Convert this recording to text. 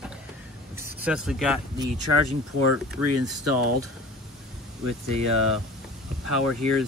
We've successfully got the charging port reinstalled with the power here.